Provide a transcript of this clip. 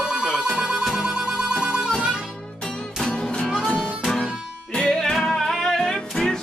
Mercy. Yeah, if he's